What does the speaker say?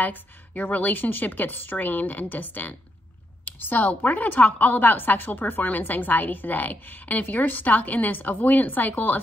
Your relationship gets strained and distant. So we're going to talk all about sexual performance anxiety today. And if you're stuck in this avoidance cycle of